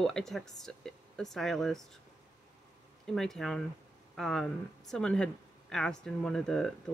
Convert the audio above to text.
I text a stylist in my town. Someone had asked in one of the